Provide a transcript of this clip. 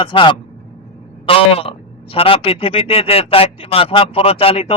মাযহাব। তো সারা পৃথিবীতে যে চারটি মাযহাব প্রচলিত,